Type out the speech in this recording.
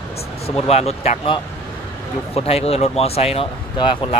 สมมุติว่ารถจักรเนาะ อยู่คนไทยก็เอิ้นรถมอไซค์เนาะ แต่ว่าคนลา